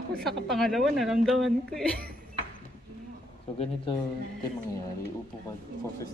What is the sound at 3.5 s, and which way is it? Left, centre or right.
Speech, left.